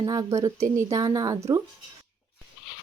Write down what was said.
ಚೆನ್ನಾಗಿ ಬರುತ್ತೆ, ನಿಧಾನ ಆದರೂ.